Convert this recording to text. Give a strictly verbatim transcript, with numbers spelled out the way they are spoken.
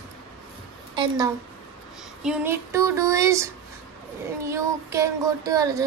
And now you need to do is you can go to another.